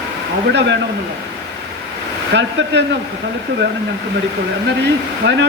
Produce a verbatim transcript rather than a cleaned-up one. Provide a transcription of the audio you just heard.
അവിടെ വേണമെന്നുള്ളത്. കൽപ്പറ്റ എന്ന സ്ഥലത്ത് വേണം ഞങ്ങൾക്ക് മെഡിക്കൽ കോളേജ്. എന്നാൽ ഈ വയനാട്.